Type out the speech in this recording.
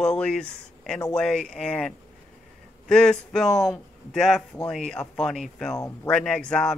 Willies in a way, and this film, definitely a funny film. Redneck Zombie.